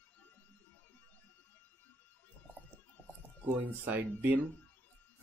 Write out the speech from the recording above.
Go inside bin.